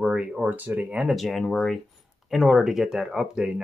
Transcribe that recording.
Or to the end of January in order to get that update.